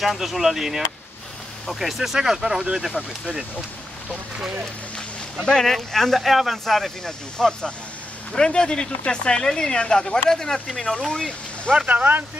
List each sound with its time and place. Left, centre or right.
0.0 s speech: centre
5.4 s speech: centre
11.7 s speech: right